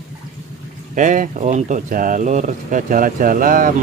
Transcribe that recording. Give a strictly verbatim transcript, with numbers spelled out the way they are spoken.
Oke, untuk jalur ke Jala-Jala.